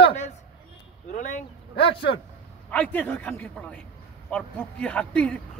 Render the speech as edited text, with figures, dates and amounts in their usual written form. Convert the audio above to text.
Rolling. Action. আইতে ধর খানকির পড়ারে আর পুটকি হাড্ডি।